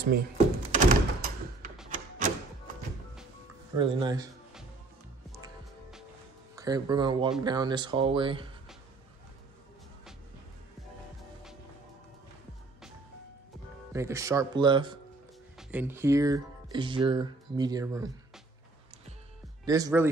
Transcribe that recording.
Me. Really nice. Okay, we're gonna walk down this hallway. Make a sharp left, and here is your media room. This really